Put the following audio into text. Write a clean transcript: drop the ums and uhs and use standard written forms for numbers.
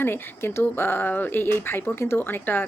কিন্তু এই ভাইপোর কিন্তু অনেকটা।